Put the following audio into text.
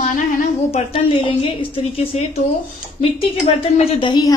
आना है ना वो बर्तन ले लेंगे इस तरीके से। तो मिट्टी के बर्तन में जो दही है।